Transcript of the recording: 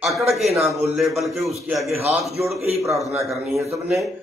अकड़ के ना बोले, बल्कि उसके आगे हाथ जोड़ के ही प्रार्थना करनी है सबने।